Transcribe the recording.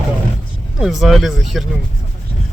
Ну і взагалі за херню.